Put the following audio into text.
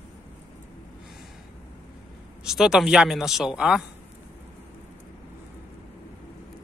Что там в яме нашел, а?